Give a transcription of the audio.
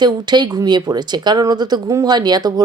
উঠেই ঘুমিয়ে পড়েছে, কারণ ওদের তো ঘুম হয়নি এত ভোর।